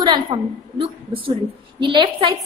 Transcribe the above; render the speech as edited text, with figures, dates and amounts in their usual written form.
Form. Look student, ये left side.